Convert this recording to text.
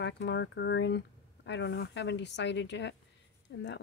Black marker, and I don't know, haven't decided yet. And that